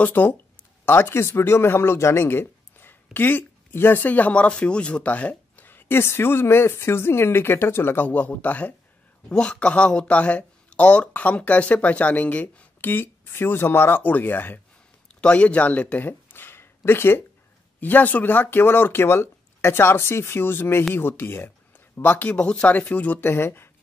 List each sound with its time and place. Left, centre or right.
0.0 s speech: left
0.8 s speech: left
15.1 s speech: left
17.7 s speech: left
20.9 s a sound: left
22.0 s speech: left